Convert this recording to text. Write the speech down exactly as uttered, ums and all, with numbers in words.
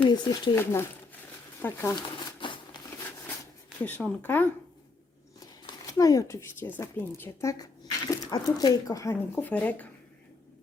Tu jest jeszcze jedna taka kieszonka. No i oczywiście zapięcie, tak? A tutaj, kochani, kuferek.